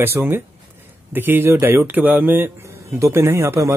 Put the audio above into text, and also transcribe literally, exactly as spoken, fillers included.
कैसे होंगे। देखिए जो डायोड के बराबर में दो पिन है, यहाँ पर हमारे।